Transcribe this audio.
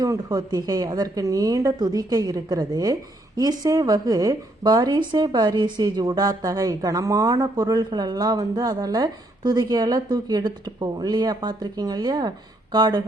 ஹோத்திகை, அதற்கு நீண்ட துதிக்கை இருக்கிறது. ஈசே வகு பாரிசே பாரிசி உடாத்தகை, கனமான பொருள்களெல்லாம் வந்து அதால் துதிக்கையால் தூக்கி எடுத்துகிட்டு போகும் இல்லையா? பார்த்துருக்கீங்க இல்லையா? காடுகள்.